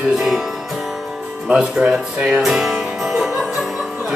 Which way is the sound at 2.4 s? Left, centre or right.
Centre.